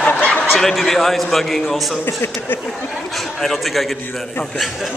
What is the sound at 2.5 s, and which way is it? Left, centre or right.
Speech, left.